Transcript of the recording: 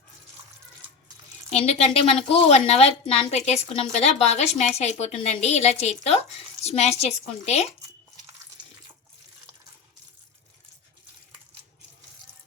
ఎందుకంటే మనకు 1 అవర్ నానపెట్టేసుకున్నాం కదా, బాగా స్మాష్ అయిపోతుందండి ఇలా చేతితో స్మాష్ చేసుకుంటే.